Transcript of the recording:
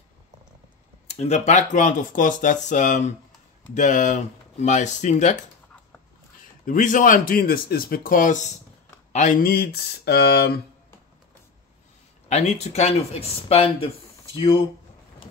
In the background, of course, that's my Steam Deck. The reason why I'm doing this is because I need to kind of expand the view.